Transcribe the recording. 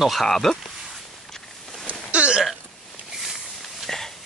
Noch habe.